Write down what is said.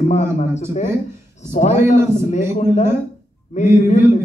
Cinema నచ్చితే spoilers లేకుండా మీ review.